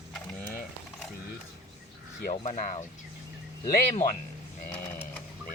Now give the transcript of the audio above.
อันนี้สี เขียวมะนาว เลมอนนี่